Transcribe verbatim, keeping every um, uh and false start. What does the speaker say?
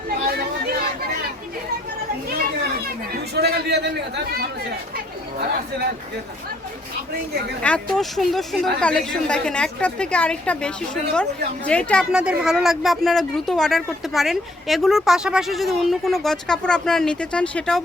এত সুন্দর সুন্দর কালেকশন দেখেন, একটার থেকে আরেকটা বেশি সুন্দর। যেটা আপনাদের ভালো লাগবে আপনারা দ্রুত অর্ডার করতে পারেন। এগুলোর পাশাপাশি যদি অন্য কোনো গজ কাপড় আপনারা নিতে চান সেটাও।